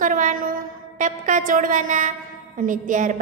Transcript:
કરવાનું? ટપકા ચોડવાના અને ત્યારબાદ.